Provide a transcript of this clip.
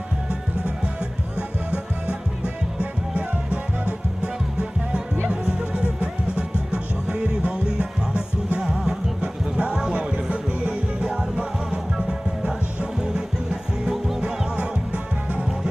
Чотири воли пасу я. Даже поплавать решила.